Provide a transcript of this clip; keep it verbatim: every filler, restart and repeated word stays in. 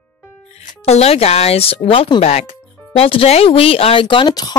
Hello guys, welcome back. Well, today we are gonna talk